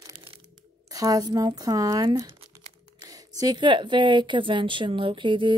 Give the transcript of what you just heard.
CosmoCon, secret fairy convention located